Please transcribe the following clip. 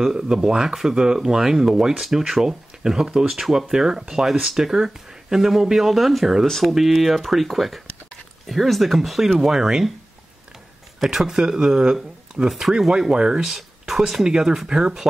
The black for the line and the white's neutral, and hook those two up there, apply the sticker, and then we'll be all done here. This will be pretty quick. Here's the completed wiring. I took the three white wires, twist them together for a pair of